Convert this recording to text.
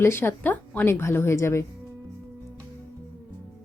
স্বাদটা অনেক ভালো হয়ে যাবে।